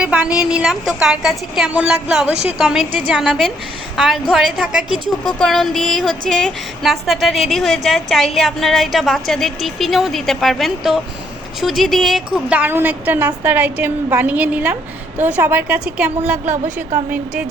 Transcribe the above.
বানিয়ে নিলাম। তো কার কাছে কেমন লাগলো অবশ্যই কমেন্টে জানাবেন। আর ঘরে থাকা কিছু উপকরণ দিয়েই হচ্ছে নাস্তাটা রেডি হয়ে যায়। চাইলে আপনারা এটা বাচ্চাদের টিফিনেও দিতে পারবেন। তো সুজি দিয়ে খুব দারুণ একটা নাস্তার আইটেম বানিয়ে নিলাম। তো সবার কাছে কেমন লাগলো অবশ্যই কমেন্টে।